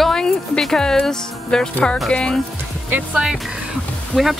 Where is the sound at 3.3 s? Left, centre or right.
Centre.